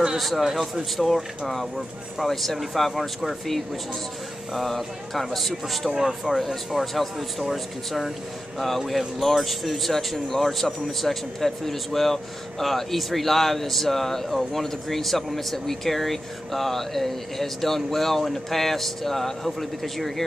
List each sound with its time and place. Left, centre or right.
0.2 s speech: centre
2.1 s speech: centre
5.9 s speech: centre
6.3 s speech: centre